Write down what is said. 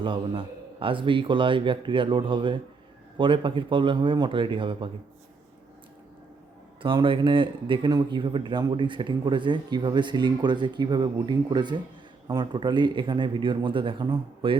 হবে না, আসবে E. coli bacteria load হবে, পরে পাখির প্রবলেম হবে, মর্টালিটি হবে পাখি। তো আমরা এখানে দেখে নেবো কীভাবে drum brooding setting করেছে, কীভাবে সিলিং করেছে, কীভাবে বুডিং করেছে। আমরা টোটালি এখানে ভিডিওর মধ্যে দেখানো হয়েছে।